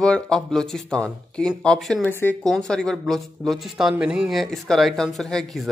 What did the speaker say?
Of Balochistan, कि इन option में से कौन सा रिवर बलोचिस्तान में नहीं है? इसका राइट आंसर है घिजर।